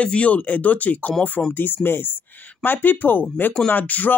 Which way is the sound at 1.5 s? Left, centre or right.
Left.